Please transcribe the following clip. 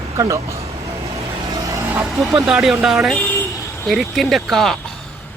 കണ്ടോ, അപ്പൂപ്പൻ താടി ഉണ്ടാണ് എരിക്കിന്റെ കാ.